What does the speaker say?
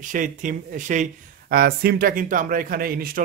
সেই সিমটা কিন্তু আমরা এখানে ইনস্টল।